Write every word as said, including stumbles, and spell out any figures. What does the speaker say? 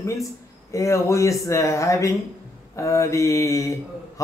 Means uh, who is uh, having uh, the.